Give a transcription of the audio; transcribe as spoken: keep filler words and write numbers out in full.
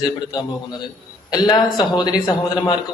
പരിചയപ്പെടുത്താൻ പോകുന്നത്. എല്ലാ സഹോദരി സഹോദരന്മാർക്കും.